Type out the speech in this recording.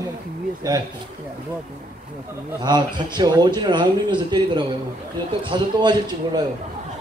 예. 아, 같이 오지를 않으면서 때리더라고요. 또 가서 또 맞을지 몰라요.